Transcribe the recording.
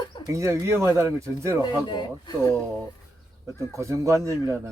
굉장히 위험하다는 걸 전제로 하고 또 어떤 고정관념이라든가.